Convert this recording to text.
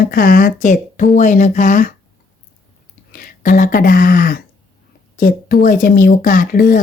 นะคะ7ถ้วยนะคะ กรกฎา7ถ้วยจะมีโอกาสเลือก